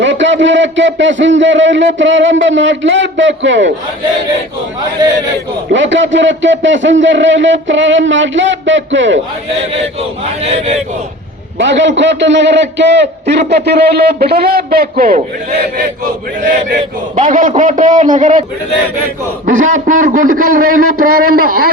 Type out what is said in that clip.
ಲೋಕಾಪುರಕ್ಕೆ passenger ರೈಲು ಪ್ರಾರಂಭ ಮಾಡಲೇಬೇಕು. ಲೋಕಾಪುರಕ್ಕೆ passenger ರೈಲು ಪ್ರಾರಂಭ ಮಾಡಲೇಬೇಕು. ಬಾಗಲಕೋಟೆ ನಗರಕ್ಕೆ ತಿರುಪತಿ ರೈಲು ಬಿಡಲೇಬೇಕು. ಬಾಗಲಕೋಟೆ ನಗರ ಬಿಜಾಪುರ್ ಗುಂಡ್ಕಲ್ ರೈಲು ಪ್ರಾರಂಭ.